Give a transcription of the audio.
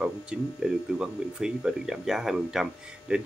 349 để được tư vấn miễn phí và được giảm giá 20% đến.